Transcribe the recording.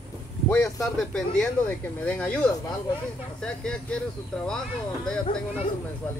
Voy a estar dependiendo de que me den ayudas, ¿va? Algo así. O sea que ella quiere su trabajo donde ella tenga una su mensualidad.